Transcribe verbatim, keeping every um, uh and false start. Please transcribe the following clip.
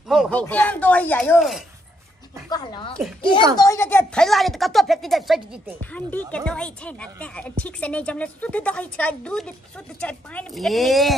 हो हो। केहन दही आयो? कहलौं। केहन दही जे थैला जे कतौ फेंक दे सटि जेतै। ठंडी के दही छै ने, तें ठीक से नहि जमलै। शुद्ध दही छै, दूध शुद्ध छै, पानि। ए।